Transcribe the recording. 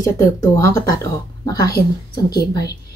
จะเติบโต เฮาก็ตัดออกนะคะ เห็นสังเกตใบ